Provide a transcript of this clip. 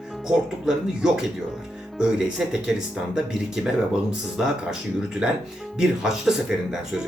Korktuklarını yok ediyorlar. Öyleyse Tekeristan'da birikime ve bağımsızlığa karşı yürütülen bir Haçlı seferinden söz